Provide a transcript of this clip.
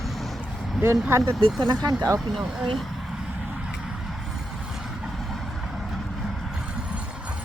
เดินผ่านแต่ตึกธนาคารก็เอาพี่น้องเอ้ย